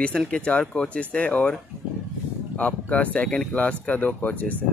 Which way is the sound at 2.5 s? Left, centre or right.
Left.